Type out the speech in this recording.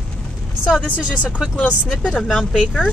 So this is just a quick little snippet of Mount Baker.